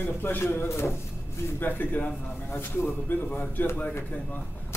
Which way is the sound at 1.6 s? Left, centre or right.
Left.